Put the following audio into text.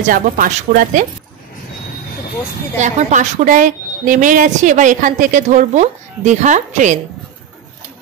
যাব পাঁশকুড়াতে। এখন পাঁশকুড়ায় নেমে গেছি, এবার এখান থেকে ধরবো দীঘা ট্রেন।